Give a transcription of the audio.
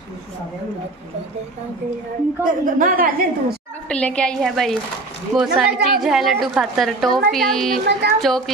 Gift लेके आई है भाई, बहुत सारी चीज है लड्डू खातर, टॉफी, चॉकलेट।